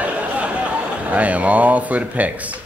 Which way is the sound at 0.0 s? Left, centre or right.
Right.